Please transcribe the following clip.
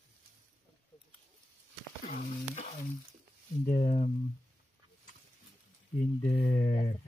In the